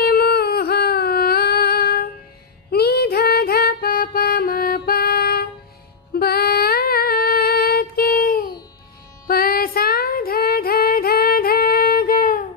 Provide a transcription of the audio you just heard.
मोह नि ध ध प प म प ब के प सा ध ध ध ध ग।